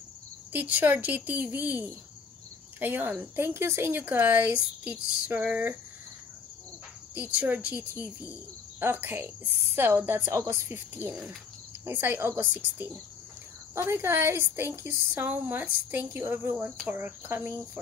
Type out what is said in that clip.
Teacher GTV. Ayun. Thank you sa inyo guys, Teacher GTV. Okay, so that's August 15. Isa ay August 16. Okay guys, thank you so much. Thank you everyone for coming, for